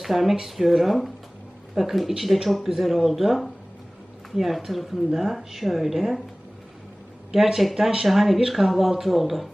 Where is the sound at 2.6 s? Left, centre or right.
Centre.